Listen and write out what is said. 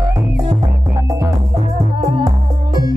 (no speech)